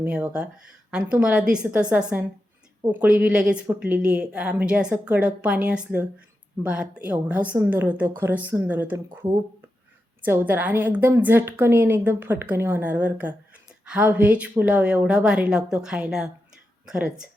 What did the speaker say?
हे बघा, आणि तुम्हाला दिसतच असन उकळी बी लगेच फुटलेली आहे. म्हणजे असं कडक पाणी असलं भात एवढा सुंदर होतो, खरंच सुंदर होतो आणि खूप चवदार आणि एकदम झटकनी आणि एकदम फटकनी होणार बरं का. हा व्हेज पुलाव एवढा भारी लागतो खायला खरंच.